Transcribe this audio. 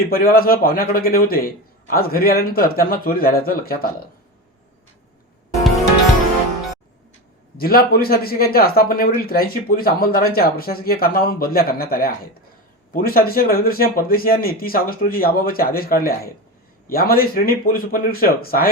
परिवारासह पाहुण्याकडे गेले होते. आज घरी आल्यानंतर त्यांना चोरी झाल्याचं लक्षात आलं. जिल्हा पोलीस अधीक्षक यांच्या आस्थापनेवरील 83 पोलीस अंमलदारांच्या प्रशासकीय कारणावरून बदल्या करण्यात आल्या आहेत. पोलीस अधीक्षक रवींद्रसिंह परदेशी यांनी 30 ऑगस्ट रोजी याबाबतचे आदेश काढले आहेत. यामध्ये श्रेणी पोलीस उपनिरीक्षक, सहाय्यक.